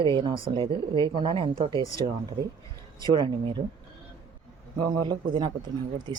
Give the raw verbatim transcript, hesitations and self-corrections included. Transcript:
వేయనవసరం లేదు, వేయకుండానే ఎంతో టేస్ట్గా ఉంటుంది. చూడండి మీరు. గోంగూరలో పుదీనా కొత్తిమీర కూడా తీసుకు.